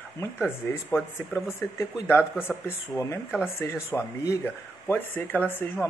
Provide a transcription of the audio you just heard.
Muitas vezes pode ser para você ter cuidado com essa pessoa, mesmo que ela seja sua amiga, pode ser que ela seja uma